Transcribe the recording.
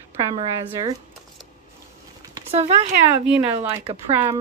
Primerizer. So if I have, you know, like a primer